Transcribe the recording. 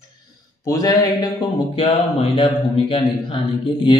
पूजा हेगड़े को मुख्य महिला भूमिका निभाने के लिए।